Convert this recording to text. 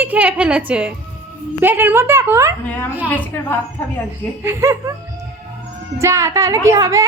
খেয়ে ফেলেছে পেটের মধ্যে এখন। হ্যাঁ, আমি বেশি করে ভাত খাবি আজকে। যা, তাহলে কি হবে?